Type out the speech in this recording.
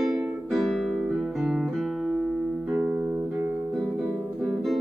(no speech)